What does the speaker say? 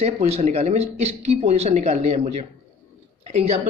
Position निकालनी है, इसकी पोजीशन निकालनी है मुझे। एग्जाम्पल।